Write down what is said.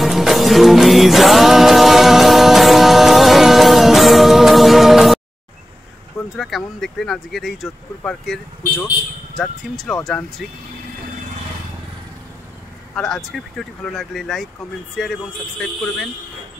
তুমি। বন্ধুরা, কেমন দেখলেন আজকের এই যোধপুর পার্কের পুজো, যার থিম ছিল অযান্ত্রিক? আর আজকের ভিডিওটি ভালো লাগলে like, comment, share এবং সাবস্ক্রাইব করবেন।